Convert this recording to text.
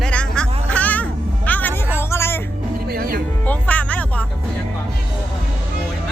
ด้วยนะฮะฮะเอาอันนี้ของอะไร หงฟ้ามาแล้วบอ